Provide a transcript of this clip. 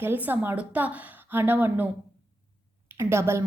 ಕೆಲಸ ಮಾಡುತ್ತಾ ಹಣವನ್ನು ಡಬಲ್.